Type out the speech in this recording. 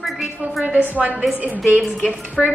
Super grateful for this one. This is Dave's gift for